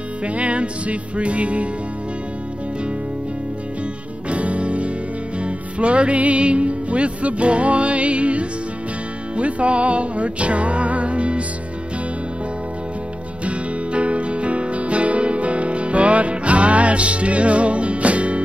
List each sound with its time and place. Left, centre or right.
0.2 s music: right
4.3 s music: right
13.5 s music: right